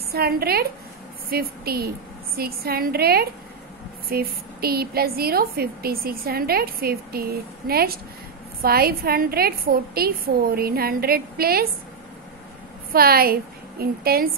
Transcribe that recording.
650. 650 plus 0, 50, 650. Next 544 in 100 place 5, in tens.